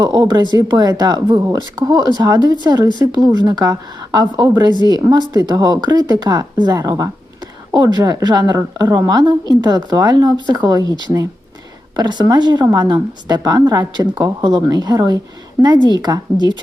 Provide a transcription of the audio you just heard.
Образі поета Вигорського згадуються риси Плужника, а в образі маститого критика Зерова. Отже, жанр роману інтелектуально-психологічний. Персонажі роману: Степан Радченко, головний герой, Надійка, дівчина.